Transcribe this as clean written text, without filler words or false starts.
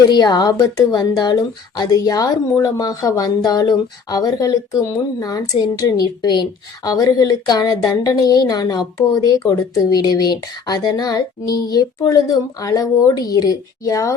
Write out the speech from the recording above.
பெரிய ஆபத்து வந்தாலும் அது யார் மூலமாக வந்தாலும் அவர்களுக்கு முன் நான் சென்று நிற்பேன். அவர்களுக்கான தண்டனையை நான் அப்போதே கொடுத்து விடுவேன். அதனால் நீ எப்பொழுதும் அளவோடு இரு. யாரும்.